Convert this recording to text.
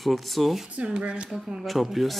Floatzel. Tropius.